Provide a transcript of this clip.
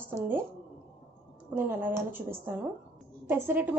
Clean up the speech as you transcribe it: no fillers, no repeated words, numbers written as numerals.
వస్తుంది. ఇప్పుడు నేను ఎలా వేయాలో చూపిస్తాను. పెసరట్టు.